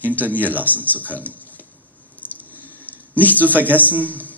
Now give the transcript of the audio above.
Hinter mir lassen zu können. Nicht zu vergessen.